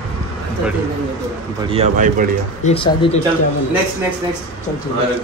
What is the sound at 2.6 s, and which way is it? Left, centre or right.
Speech, left.